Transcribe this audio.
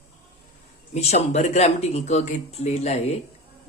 मी 100 gram डिंक घेतलेला आहे.